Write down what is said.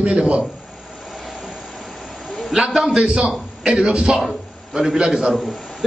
Les morts. La dame descend, elle devient folle dans le village des Zaroko.